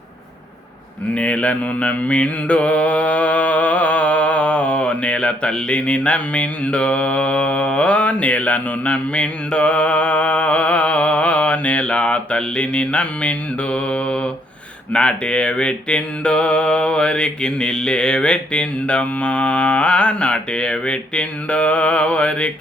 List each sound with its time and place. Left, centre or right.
1.1 s mantra: left